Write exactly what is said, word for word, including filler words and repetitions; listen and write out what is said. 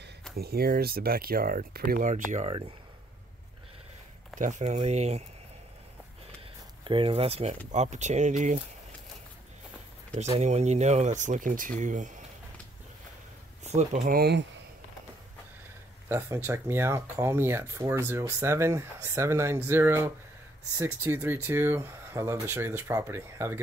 And here's the backyard, pretty large yard. Definitely great investment opportunity. If there's anyone you know that's looking to flip a home, definitely check me out. Call me at four zero seven, seven nine zero, six two three two. I'd love to show you this property. Have a good